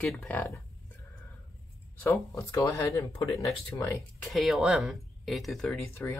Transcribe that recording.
Skidpad. So let's go ahead and put it next to my KLM A330-300.